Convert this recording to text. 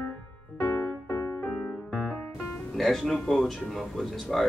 National Poetry Month was inspired